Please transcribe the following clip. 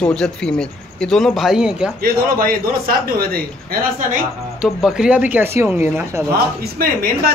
Sojat female. ये दोनों भाई हैं क्या? ये दोनों भाई हैं, दोनों साथ में हुए थे, है रास्ता नहीं? तो बकरियां भी कैसी होंगी ना शायद? हाँ, इसमें मेन बात।